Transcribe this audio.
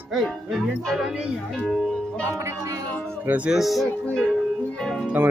Hey, pendiente la niña. Gracias.